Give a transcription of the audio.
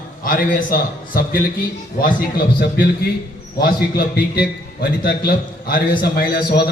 ఆర్యవైశ్య సభ్యులకి, వాసవి క్లబ్ సభ్యులకి, Vasavi club BTech, Vanitha club, Aryavysya మహిళా సోదర.